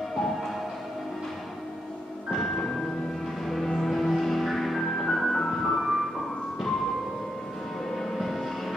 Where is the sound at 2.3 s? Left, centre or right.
Centre.